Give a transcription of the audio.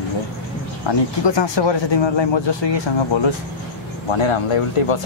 अनि के को चासो परेछ तिमीहरूलाई, म जोसुकैसँग बोलोस् भनेर हामीलाई उल्टै।